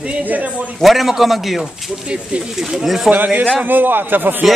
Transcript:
Watem mo come and give you. Little further later. Now give some more water for flood.